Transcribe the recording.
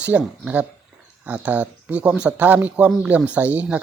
เสี่ยงนะครับ ถ้ามีความศรัทธามีความเลื่อมใสนะ